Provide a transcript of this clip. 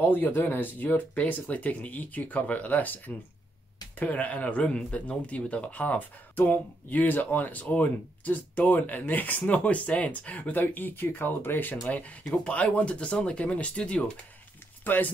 All you're doing is you're basically taking the EQ curve out of this and putting it in a room that nobody would ever have. Don't use it on its own. Just don't. It makes no sense without EQ calibration, right? You go, but I want it to sound like I'm in a studio. But it's